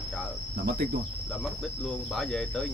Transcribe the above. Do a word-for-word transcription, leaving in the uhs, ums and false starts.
Chợ là mất tích luôn. Là mất tích luôn, bả về tới.